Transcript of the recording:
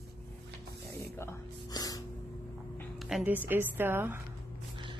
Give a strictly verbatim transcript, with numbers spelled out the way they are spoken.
There you go. And this is the